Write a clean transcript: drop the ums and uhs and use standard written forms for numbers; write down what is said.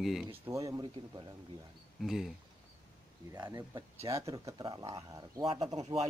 Nggih. Wis tuwa ya mriki barang biyen. Nggih. Kirane pejah terus ketrak lahar. Kuat teng.